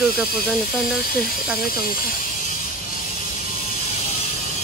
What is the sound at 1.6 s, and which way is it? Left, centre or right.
Speech, left.